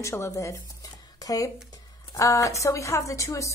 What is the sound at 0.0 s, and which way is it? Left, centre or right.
A woman's voice, left.